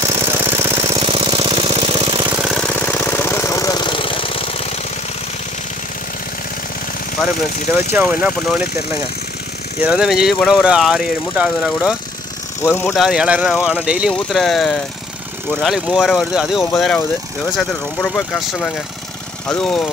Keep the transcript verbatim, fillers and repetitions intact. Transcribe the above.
ரொம்ப சவுண்டாக இருந்தாங்க. பாருங்க ஃப்ரெண்ட்ஸ், இதை வச்சு அவங்க என்ன பண்ணுவாங்கன்னே தெரிலங்க. இதில் வந்து மிஞ்சி போனால் ஒரு ஆறு ஏழு மூட்டை ஆகுதுன்னா கூட ஒரு மூட்டை ஆறு ஏழாயிரம் ஆகும். ஆனால் டெய்லியும் ஊற்றுற ஒரு நாளைக்கு மூவாயிரம் வருது, அதுவும் ஒம்பதாயிரம் ஆகுது. விவசாயத்தில் ரொம்ப ரொம்ப கஷ்டம் தாங்க. அதுவும்.